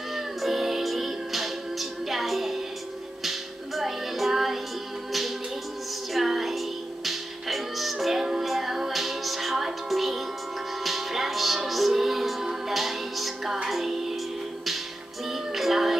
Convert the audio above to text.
Nearly put to death by a lightning strike. Instead there was hot pink flashes in the sky. We climbed.